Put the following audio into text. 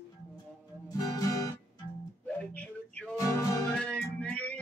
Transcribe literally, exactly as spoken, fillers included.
That you join me.